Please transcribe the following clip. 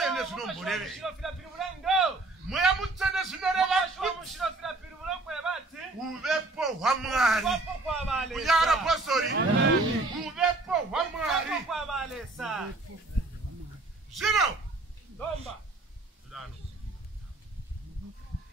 Zvinomborevei? Mushilo filapilibula ndo? Mweya Mutsvene zvinoreva Mupashi wa Mushilo filapilibula ukweba ati uvepo hwaMwari. Kubapo kwa ba Lesa. Kunyara postori, uvepo hwaMwari. Kubapo kwa ba Lesa. Zvino Nomba.